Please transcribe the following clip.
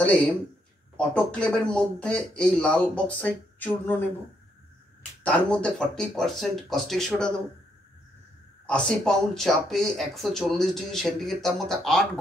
তাহলে অটোক্লেভের মধ্যে এই লাল বক্সাইট চূর্ণ নেব, তার মধ্যে 40% কস্টিক সোডা দেবো, 80 পাউন্ড চাপে 140 ডিগ্রি সেন্টিগ্রেড তার মধ্যে 8